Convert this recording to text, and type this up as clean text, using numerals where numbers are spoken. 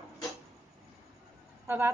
अब आप।